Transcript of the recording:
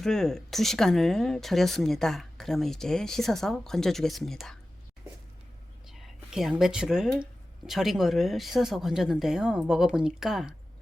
2시간을 절였습니다. 그러면 이제 씻어서 건져 주겠습니다. 이렇게 양배추를 절인 거를 씻어서 건졌는데요. 먹어보니까.